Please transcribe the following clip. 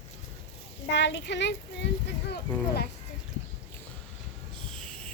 ডাল এখানে পর্যন্ত চলে আসছে।